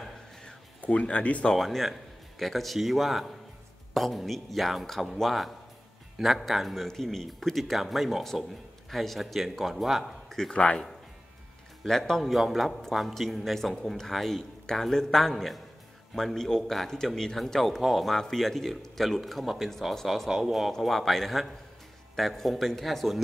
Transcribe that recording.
คุณอดิศรเนี่ยแกก็ชี้ว่า ต้องนิยามคำว่า นักการเมืองที่มีพฤติกรรมไม่เหมาะสมให้ชัดเจนก่อนว่าคือใคร และต้องยอมรับความจริงในสังคมไทยการเลือกตั้งเนี่ย มันมีโอกาสที่จะมีทั้งเจ้าพ่อมาเฟียที่จะหลุดเข้ามาเป็นสสสวเขาว่าไปนะฮะ แต่คงเป็นแค่ส่วน